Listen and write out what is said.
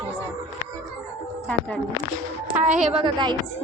छान काढली. हा, हे बघा गाईज.